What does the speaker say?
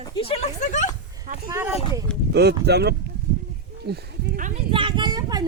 কিসে লাগছে গো? তো আমরা আমি জায়গায় পাই।